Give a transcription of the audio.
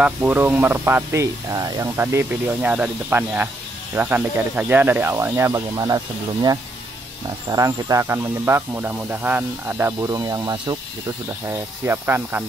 Burung merpati. Nah, yang tadi videonya ada di depan ya. Silahkan dicari saja dari awalnya bagaimana sebelumnya. Nah, sekarang kita akan menyebak, mudah-mudahan ada burung yang masuk. Itu sudah saya siapkan.